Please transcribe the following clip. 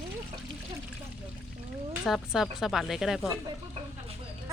สะบัดเลยก็ได้พ่อ